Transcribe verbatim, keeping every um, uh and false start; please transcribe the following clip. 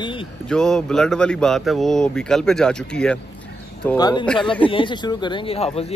जो ब्लड वाली बात है वो अभी कल पे जा चुकी है, तो कल इंशाल्लाह फिर यहीं से शुरू करेंगे। हाफिज जी।